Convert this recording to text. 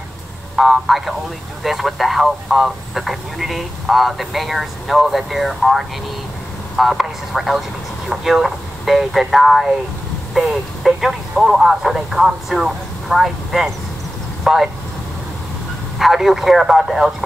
I can only do this with the help of the community. The mayors know that there aren't any places for LGBTQ youth. They deny, they do these photo ops where they come to pride events, but how do you care about the